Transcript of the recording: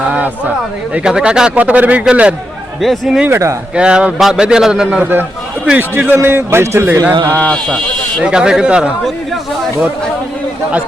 আচ্ছা, এই কাছে কাকা কত করে বিক্রি করলেন? বেশি নেই বেটা। বেদি এলা না? বৃষ্টির জন্য। বৃষ্টির লেগে না? আচ্ছা, এই কাছে কিন্তু আর বহুত।